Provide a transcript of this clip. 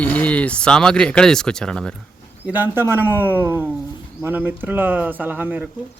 ఈ సామాగ్రి ఎక్కడ తీసుకొచ్చారన్న మీరు? ఇదంతా మనము మన మిత్రుల సలహా మేరకు.